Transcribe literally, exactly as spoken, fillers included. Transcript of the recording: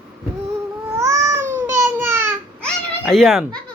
Ayaan.